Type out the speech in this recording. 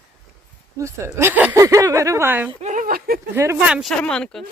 Ну все. Вириваємо. Вириваємо шарманку.